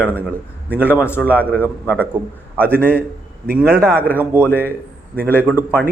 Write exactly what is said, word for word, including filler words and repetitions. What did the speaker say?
നിങ്ങൾ നിങ്ങളുടെ മനസ്സിലുള്ള ആഗ്രഹം നടക്കും. അതിന് നിങ്ങളുടെ ആഗ്രഹം പോലെ നിങ്ങളെക്കൊണ്ട് പണി.